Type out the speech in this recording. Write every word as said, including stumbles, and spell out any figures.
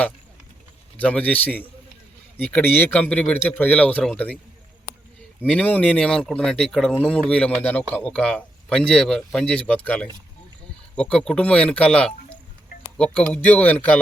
జమ చేసి ఇక్కడ ఏ కంపెనీ పెడితే ప్రజల అవసరం ఉంటుంది. మినిమం నేను ఏమనుకుంటున్నా అంటే ఇక్కడ రెండు మూడు వేల మంది అని ఒక ఒక పని చేయ పని చేసి బతకాలి. ఒక్క కుటుంబం వెనకాల, ఒక్క ఉద్యోగం వెనకాల.